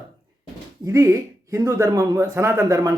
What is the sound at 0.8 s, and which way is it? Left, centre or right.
Speech, right.